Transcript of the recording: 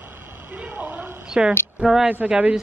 Can you hold them? Sure. All right, so Gabby just